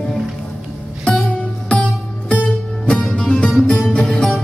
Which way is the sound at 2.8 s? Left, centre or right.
Left.